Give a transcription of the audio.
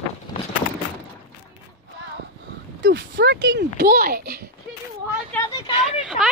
The freaking butt! Can you walk down the counter?